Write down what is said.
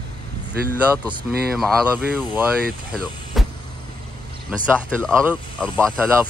فيلا تصميم عربي وايد حلو. مساحة الأرض 4000.